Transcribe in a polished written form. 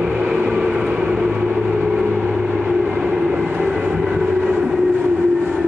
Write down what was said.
(no speech)